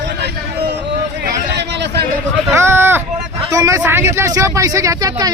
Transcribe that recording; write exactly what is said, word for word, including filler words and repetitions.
अ, तुम्ही सांगितल्याशिवाय पैसे घेतात का?